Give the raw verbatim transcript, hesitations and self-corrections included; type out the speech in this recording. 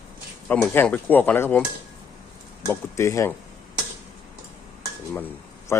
ปลาหมึกแห้งไปคั่วก่อนนะครับผม บอกกุเตแห้ง มันไฟ